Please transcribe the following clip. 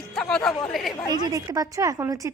কথা বলে রে। এই যে দেখতে পাচ্ছ এখন হচ্ছে।